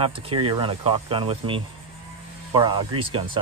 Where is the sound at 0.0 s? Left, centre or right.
Centre.